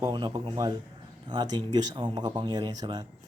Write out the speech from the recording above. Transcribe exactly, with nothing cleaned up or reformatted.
Na pagmamahal ng ating Diyos Amang makapangyarihan sa lahat.